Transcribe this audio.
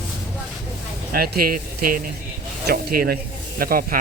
ไอ้เท เทนี่ เจาะเทเลย แล้วก็พา